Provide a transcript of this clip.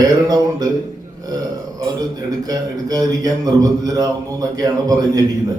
പ്രേരണ കൊണ്ട് അവർ എടുക്കാതിരിക്കാൻ നിർബന്ധിതരാകുന്നു എന്നൊക്കെയാണ് പറഞ്ഞിരിക്കുന്നത്.